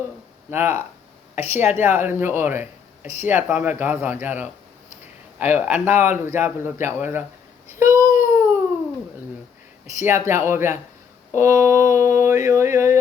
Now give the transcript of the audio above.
နာအရှိအတရားအဲ့လိုမျိုးအော်တယ်အရှိအသွားမဲ့ခေါင်းဆောင်ကြတော့အဲအနောက်ကလူကြဘယ်လိုပြန်အော်ဆိုဟျူးအဲ့လိုမျိုးအရှိအပြန်အော်ပြန်အိုးယိုယို။